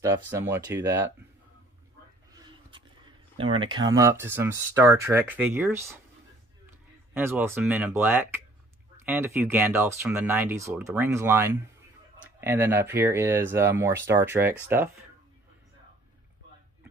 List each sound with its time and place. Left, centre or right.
0.3 s speech: centre
2.3 s a sound: centre
3.3 s speech: centre
7.2 s speech: centre